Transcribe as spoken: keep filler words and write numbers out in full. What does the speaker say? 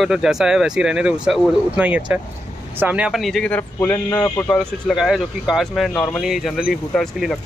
तो जैसा है वैसे ही रहने दो, उतना ही अच्छा है। सामने यहाँ पर नीचे की तरफ पुल इन पुट वाला स्विच लगाया है, जो कि कार्स में normally generally hooters के लिए लगता है।